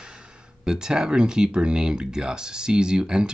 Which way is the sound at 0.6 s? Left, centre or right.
Centre.